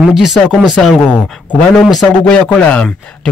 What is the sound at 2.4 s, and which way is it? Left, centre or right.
Speech, left.